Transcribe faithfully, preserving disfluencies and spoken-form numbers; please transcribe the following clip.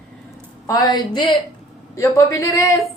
Haydi yapabiliriz.